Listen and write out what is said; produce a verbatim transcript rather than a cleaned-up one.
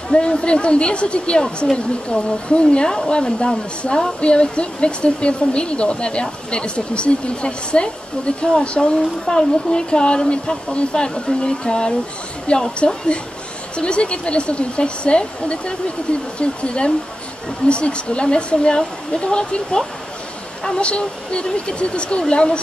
Men förutom det så tycker jag också väldigt mycket om att sjunga och även dansa. Och jag växte upp, växte upp i en familj då där vi har haft väldigt stort musikintresse. Både körsång, farmor sjunger i kör och min pappa och min farmor sjunger i kör och jag också. Så musik är ett väldigt stort intresse och det tar upp mycket tid på fritiden. Musikskolan mest som jag brukar hålla till på. Annars så blir det mycket tid i skolan och.